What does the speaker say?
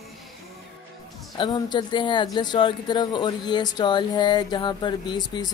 अब हम चलते हैं अगले स्टॉल की तरफ और ये स्टॉल है जहां पर 20-20।